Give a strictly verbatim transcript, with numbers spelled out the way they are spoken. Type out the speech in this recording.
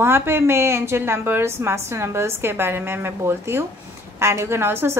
वहाँ पे मैं angel numbers, master numbers के बारे में मैं बोलती हूँ। And you can also.